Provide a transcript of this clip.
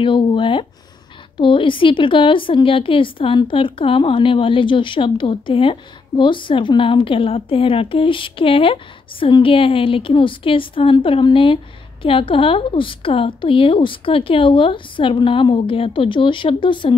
प्रयोग हुआ है। तो इसी प्रकार संज्ञा के स्थान पर काम आने वाले जो शब्द होते हैं वो सर्वनाम कहलाते हैं। राकेश क्या है? संज्ञा है, लेकिन उसके स्थान पर हमने क्या कहा? उसका। तो ये उसका क्या हुआ? सर्वनाम हो गया। तो जो शब्द।